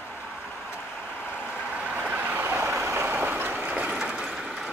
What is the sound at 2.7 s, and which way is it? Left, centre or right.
Vehicle, right.